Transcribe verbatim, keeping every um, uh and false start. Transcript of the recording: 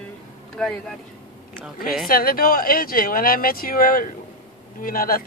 Got it, got it. Okay. Recently though, A J, when I met you, you were doing other